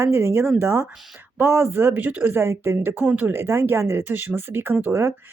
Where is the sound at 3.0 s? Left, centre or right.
Right.